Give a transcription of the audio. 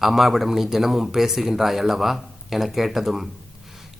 அம்மாவிடம் நீ தினமும் பேசுகின்றாய் அல்லவா என கேட்டதும்,